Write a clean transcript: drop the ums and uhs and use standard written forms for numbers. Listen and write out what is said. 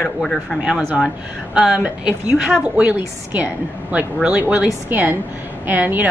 To order from Amazon. If you have oily skin, like really oily skin, and you know,